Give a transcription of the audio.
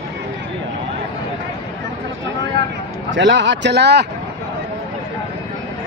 चला हाथ चला।